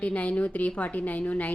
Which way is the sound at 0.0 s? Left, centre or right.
Left.